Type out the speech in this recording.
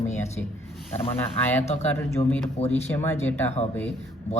আছে। তার মানে আয়তকার জমির পরিসীমা যেটা হবে।